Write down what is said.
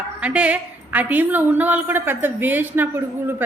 అంటే ఆ టీంలో ఉన్న వాళ్ళు కూడా పెద్ద వేస్ట్ నా కొడుకులు.